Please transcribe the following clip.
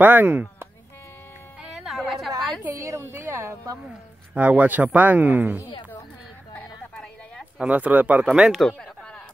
Pan. Hay que ir un día, vamos. Ahuachapán. A nuestro departamento.